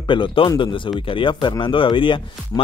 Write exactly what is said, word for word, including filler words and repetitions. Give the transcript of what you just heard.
Pelotón, donde se ubicaría Fernando Gaviria.